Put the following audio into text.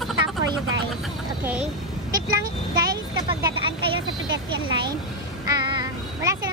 Stop for you guys, okay? Tip lang guys, kapag dadaan kayo sa pedestrian line, wala silang